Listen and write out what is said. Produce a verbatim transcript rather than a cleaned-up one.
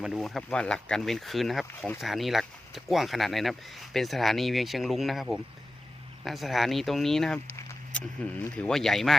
มาดูครับว่าหลักการเวนคืนนะครับ ของสถานีหลักจะกว้างขนาดไหนนะครับ เป็นสถานีเวียงเชียงรุ้งนะครับ ผมณสถานีตรงนี้นะครับ อื้อหือถือว่าใหญ่มาก